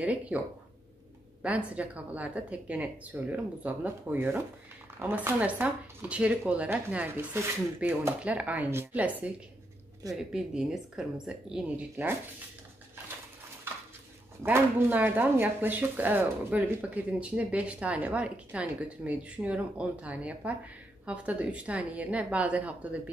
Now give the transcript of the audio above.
Gerek yok. Ben sıcak havalarda tek gene söylüyorum, buzdolabına koyuyorum. Ama sanırsam içerik olarak neredeyse tüm B12'ler aynı. Klasik böyle bildiğiniz kırmızı iğnecikler. Ben bunlardan yaklaşık böyle bir paketin içinde 5 tane var. 2 tane götürmeyi düşünüyorum. 10 tane yapar. Haftada 3 tane yerine bazen haftada